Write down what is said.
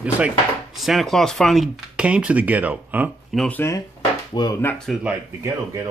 It's like Santa Claus finally came to the ghetto, huh? You know what I'm saying? Well, not to like the ghetto ghetto,